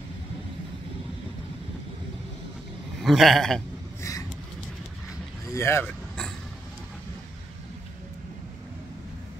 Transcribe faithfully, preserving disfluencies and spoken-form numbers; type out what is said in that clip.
There you have it.